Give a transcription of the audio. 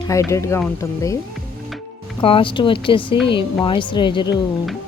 హైడ్రేట్గా ఉంటుంది. కాస్ట్ వచ్చేసి మాయిశ్చరైజరు.